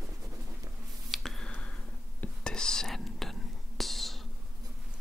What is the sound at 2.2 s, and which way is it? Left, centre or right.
Whispering, centre.